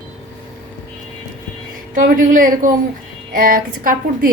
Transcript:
টমেটোগুলো এরকম কিছু কাপড় দিয়ে।